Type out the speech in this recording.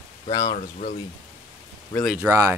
Ground was really, really dry.